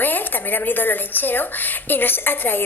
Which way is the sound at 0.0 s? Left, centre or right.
Left.